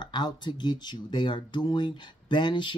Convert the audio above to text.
Out to get you. They are doing banishing.